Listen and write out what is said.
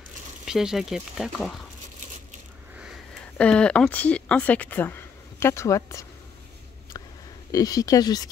Piège à guêpe, d'accord. Anti-insectes, 4 watts. Efficace.